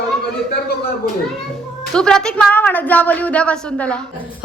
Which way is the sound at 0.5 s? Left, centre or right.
Left.